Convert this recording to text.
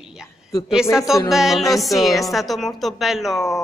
Tutto È stato bello, sì, è stato molto bello.